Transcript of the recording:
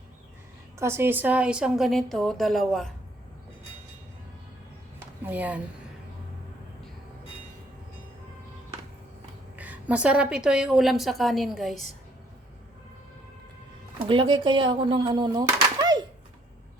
Kasi sa isang ganito, dalawa. Ayan. Masarap ito iulam sa kanin, guys. Maglagay kaya ako ng ano, no? Ay!